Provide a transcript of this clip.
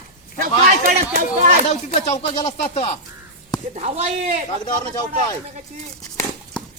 चौका कडक चौका. तिथं चौका गेला असता आता. धावा ये. कागदावरनं चौका आहे.